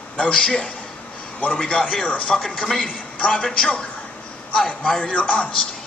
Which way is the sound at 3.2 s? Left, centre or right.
Left.